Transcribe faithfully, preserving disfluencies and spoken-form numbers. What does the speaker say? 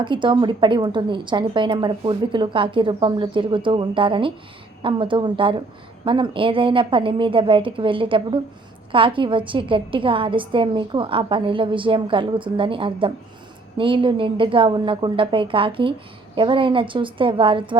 కాకితో ముడిపడి ఉంటుంది. చనిపోయిన మన పూర్వీకులు కాకి రూపంలో తిరుగుతూ ఉంటారని నమ్ముతూ ఉంటారు. మనం ఏదైనా పని మీద బయటికి వెళ్ళేటప్పుడు కాకి వచ్చి గట్టిగా అరిస్తే మీకు ఆ పనిలో విజయం కలుగుతుందని అర్థం. నీళ్లు నిండుగా ఉన్న కుండపై కాకి ఎవరైనా చూస్తే వారు.